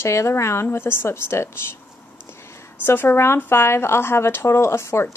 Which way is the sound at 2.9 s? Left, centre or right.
Left.